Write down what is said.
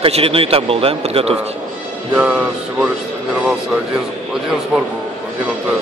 Очередной этап был, да, подготовки? Да. Я всего лишь тренировался, один сбор был, один ОТС.